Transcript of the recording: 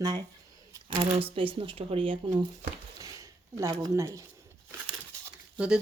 নাই, আরও স্পেস নষ্ট করিয়া কোনো লাভ নাই। যদি।